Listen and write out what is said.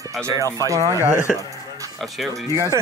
I love you. What's going on, guys? I'll share it with you. You guys.